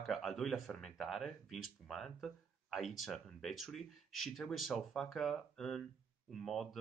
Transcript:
Al doilea fermentare, vin spumant, aici în beciuri și trebuie să o facă în un mod.